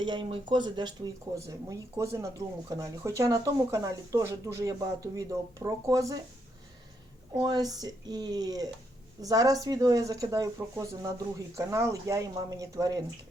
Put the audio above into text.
Я і мої кози, де ж твої кози? Мої кози на другому каналі. Хоча на тому каналі теж дуже є багато відео про кози. Ось, і зараз відео я закидаю про кози на другий канал "Я і мамині тваринки".